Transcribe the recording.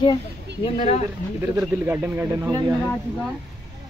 ये मेरा इधर इधर दिल गार्डन गार्डन हो गया है। आ चुका है।